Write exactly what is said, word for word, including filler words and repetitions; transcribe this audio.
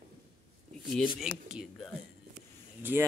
ये देखिए गाइस, ये।